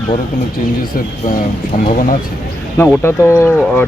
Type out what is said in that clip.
বড় কোনো চেঞ্জেসের সম্ভাবনা আছে? না, ওটা তো।